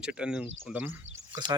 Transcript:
చెట్టు అని అనుకుంటాం. ఒకసారి.